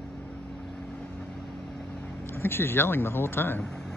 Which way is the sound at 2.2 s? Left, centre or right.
Left.